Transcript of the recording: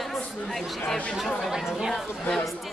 Actually the original idea. It was.